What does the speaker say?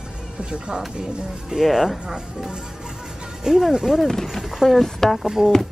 Put your coffee in there. Yeah. Your hot food. Even, what is clear stackable?